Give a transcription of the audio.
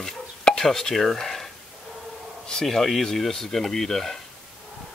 Test here. See how easy this is going to be to